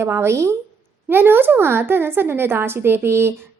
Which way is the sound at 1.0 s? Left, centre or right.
Right.